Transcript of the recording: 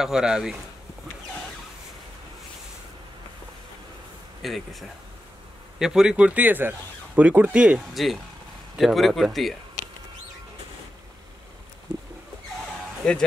हो रहा है अभी। ये देखिए सर, ये पूरी कुर्ती है सर। पूरी कुर्ती है जी, ये पूरी कुर्ती है। ये।